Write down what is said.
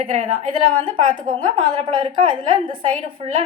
இருக்கிறது தான். இதில் வந்து பார்த்துக்கோங்க, மாதுளப்பழம் இருக்கா, இதில் இந்த சைடு ஃபுல்லாக.